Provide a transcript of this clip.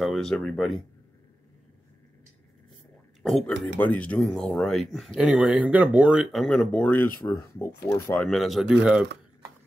How is everybody? Hope everybody's doing all right. Anyway, I'm gonna bore you for about 4 or 5 minutes. I do have